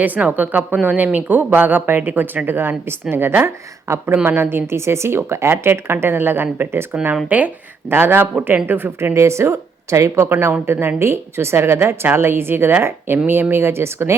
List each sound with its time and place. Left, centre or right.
0.0 s a woman's voice: right
10.2 s a woman's voice: right